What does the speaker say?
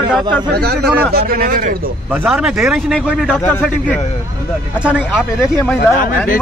Doctor certificate होना बाजार में दे रहे नहीं कोई भी डॉक्टर सर्टिफिकेट। अच्छा नहीं, आप ये देखिए, मैं लाया हूँ।